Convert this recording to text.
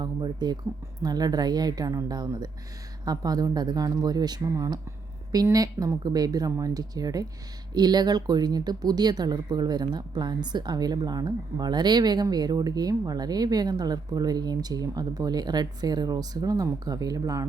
ആകുമ്പോഴത്തേക്കും നല്ല ഡ്രൈ ആയിട്ടാണ് ഉണ്ടാകുന്നത്. അപ്പോൾ അതുകൊണ്ട് അത് കാണുമ്പോൾ ഒരു വിഷമമാണ്. പിന്നെ നമുക്ക് ബേബി റൊമാൻറ്റിക്കയുടെ ഇലകൾ കൊഴിഞ്ഞിട്ട് പുതിയ തളിർപ്പുകൾ വരുന്ന പ്ലാന്റ്സ് അവൈലബിൾ ആണ്. വളരെ വേഗം വേരോടുകയും വളരെ വേഗം തളിർപ്പുകൾ വരികയും ചെയ്യും. അതുപോലെ റെഡ് ഫെയറി റോസുകളും നമുക്ക് അവൈലബിൾ ആണ്.